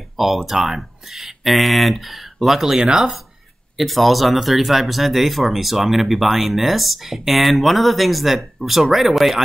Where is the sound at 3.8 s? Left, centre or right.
Centre.